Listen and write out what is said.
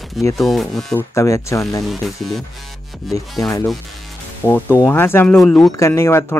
ये तो मतलब उतना भी अच्छा बंदा नहीं था, इसीलिए देखते हैं भाई लोग। वो तो वहाँ से हम लोग लूट करने के बाद थोड़ा।